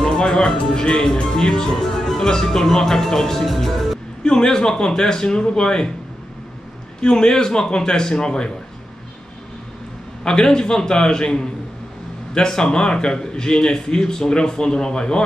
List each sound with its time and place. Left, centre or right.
0.0 s speech: centre
4.2 s speech: centre
7.0 s speech: left
10.2 s speech: centre